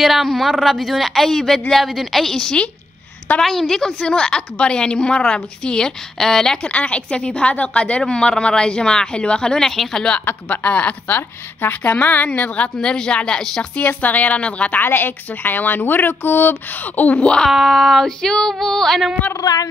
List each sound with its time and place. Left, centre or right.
0.0 s a woman's voice: centre
6.7 s a woman's voice: left; by 10.0 s centre
10.2 s a woman's voice: left; by 13.7 s centre
13.7 s a woman's voice: left
14.8 s a woman's voice: left
17.5 s a woman's voice: centre